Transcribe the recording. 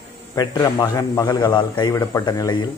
பெற்ற மகன் மகள்களால் கைவிடப்பட்ட நிலையில்.